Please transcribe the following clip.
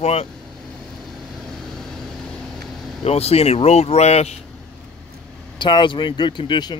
Front. You don't see any road rash. Tires are in good condition.